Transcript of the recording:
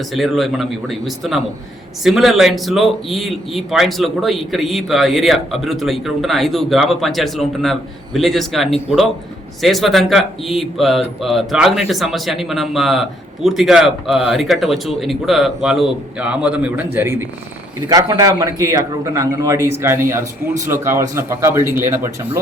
సెలేరులో మనం ఇస్తున్నాము. సిమిలర్ లైన్స్లో ఈ పాయింట్స్లో కూడా ఇక్కడ ఈ ఏరియా అభివృద్ధిలో ఇక్కడ ఉంటున్న 5 గ్రామ పంచాయతీలో ఉంటున్న విలేజెస్గా అన్ని కూడా శాశ్వతంగా ఈ త్రాగునీటి సమస్యని మనం పూర్తిగా అరికట్టవచ్చు అని కూడా వాళ్ళు ఆమోదం ఇవ్వడం జరిగింది. ఇది కాకుండా మనకి అక్కడ ఉంటున్న అంగన్వాడీస్ కానీ ఆ స్కూల్స్లో కావాల్సిన పక్కా బిల్డింగ్ లేని పక్షంలో.